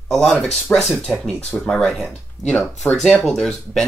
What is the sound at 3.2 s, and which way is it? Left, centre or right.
Speech, centre.